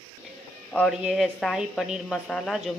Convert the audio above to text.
और ये है शाही पनीर मसाला जो।